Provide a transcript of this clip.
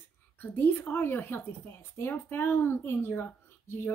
Because these are your healthy fats. They are found in your